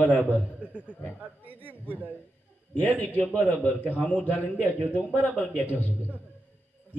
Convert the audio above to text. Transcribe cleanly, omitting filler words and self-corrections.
બરાબર. બે દીકરીઓ બરાબર કે હમું ચાલીને બેઠો તો હું બરાબર બેઠો છું.